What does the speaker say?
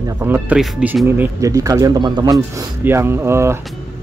Atau nge-thrift di sini nih. Jadi kalian teman-teman yang